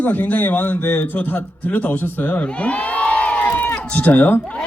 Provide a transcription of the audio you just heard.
가 굉장히 많은데 저 다 들렸다 오셨어요, 여러분? 진짜요?